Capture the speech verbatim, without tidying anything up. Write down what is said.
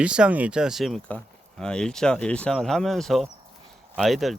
일상이 있지 않습니까? 아, 일상, 일상을 하면서 아이들.